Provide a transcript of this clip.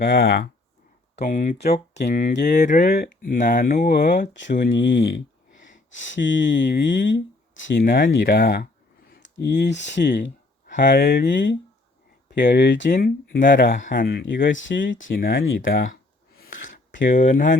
동쪽 경계를 나누어 주니 시위 진안이라. 이시 할위 별진 나라한 이것이 진안이다. 변한.